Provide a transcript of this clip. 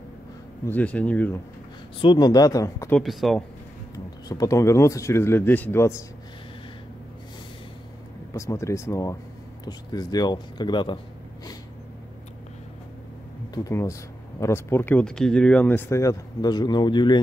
Здесь я не вижу. Судно, дата, кто писал. Вот, чтобы потом вернуться через лет 10-20 и посмотреть снова то, что ты сделал когда-то. Тут у нас распорки вот такие деревянные стоят, даже на удивление.